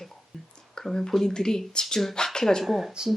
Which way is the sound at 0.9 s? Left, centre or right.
Centre.